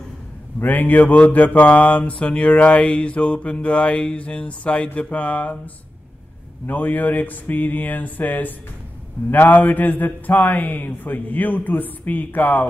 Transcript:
Bring your both the palms on your eyes, open the eyes inside the palms. Know your experiences. Now it is the time for you to speak out.